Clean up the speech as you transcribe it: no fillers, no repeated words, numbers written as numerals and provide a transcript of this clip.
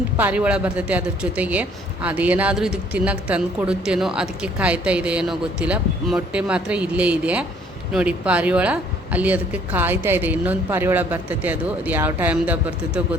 ಪಾರಿವಾಳ ಬರ್ತೈತೆ ಅದ್ರ ಜೊತೆಗೆ. ಅದೇನಾದರೂ ಇದಕ್ಕೆ ತಿನ್ನಕ್ಕೆ ತಂದು ಕೊಡುತ್ತೇನೋ, ಅದಕ್ಕೆ ಕಾಯ್ತಾ ಇದೆ ಏನೋ ಗೊತ್ತಿಲ್ಲ. ಮೊಟ್ಟೆ ಮಾತ್ರ ಇಲ್ಲೇ ಇದೆ ನೋಡಿ. ಪಾರಿವಾಳ ಅಲ್ಲಿ ಅದಕ್ಕೆ ಕಾಯ್ತಾ ಇದೆ. ಇನ್ನೊಂದು ಪಾರಿವಾಳ ಬರ್ತೈತೆ, ಅದು ಯಾವ ಟೈಮ್ದಾಗ ಬರ್ತೈತೋ.